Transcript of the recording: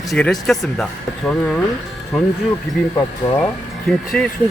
찌개를 시켰습니다. 저는 전주 비빔밥과 김치.